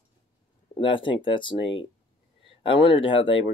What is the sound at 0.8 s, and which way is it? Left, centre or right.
Speech, centre.